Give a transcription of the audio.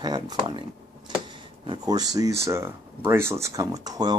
Pathfinding. And of course, these bracelets come with 12